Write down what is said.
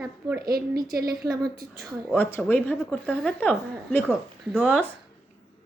তারপর এর নিচে লিখলাম হচ্ছে 6। ও আচ্ছা, ওইভাবে করতে হবে তো। লিখো 10।